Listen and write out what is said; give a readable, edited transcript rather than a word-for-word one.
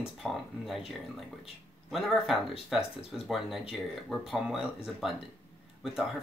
Means palm in the Nigerian language. One of our founders, Festus, was born in Nigeria, where palm oil is abundant. With our